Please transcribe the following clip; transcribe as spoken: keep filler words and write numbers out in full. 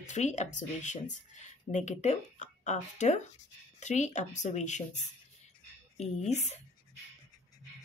Three observations. Negative after three observations is.